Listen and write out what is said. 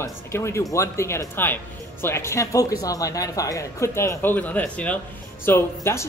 I can only do one thing at a time. So like, I can't focus on my 9 to 5. I gotta quit that and focus on this, you know? So that's